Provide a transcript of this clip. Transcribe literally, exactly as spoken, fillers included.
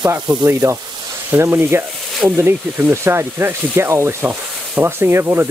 Spark plug lead off, and then when you get underneath it from the side, you can actually get all this off. The last thing you ever want to